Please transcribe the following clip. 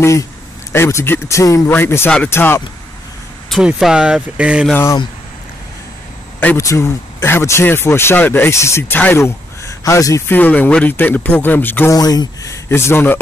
Me able to get the team ranked inside the top 25 and able to have a chance for a shot at the ACC title. How does he feel, and where do you think the program is going? Is it on the